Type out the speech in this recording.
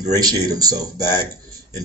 Ingratiate himself back.